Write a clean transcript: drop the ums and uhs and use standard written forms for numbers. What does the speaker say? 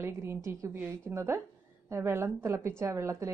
ഈ ഗ്രീൻ ടീക്ക് ഉപയോഗിക്കുന്നത്. വെള്ളം തിളപ്പിച്ച വെള്ളത്തിൽ.